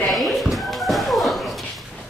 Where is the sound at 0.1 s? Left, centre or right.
Centre.